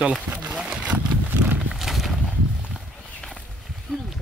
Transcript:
চলো।